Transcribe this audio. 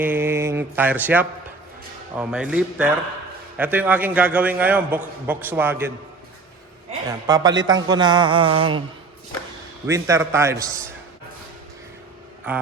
Tire shop. Oh, may lifter. Ito yung aking gagawin ngayon, Volkswagen. Ayan, papalitan ko ng winter tires.